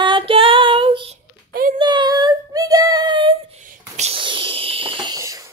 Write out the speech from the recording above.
Goes and now begin.